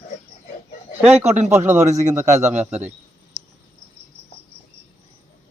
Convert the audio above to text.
সেই কঠিন প্রশ্ন ধরেছি কিন্তু কাজ আমি আপনারে।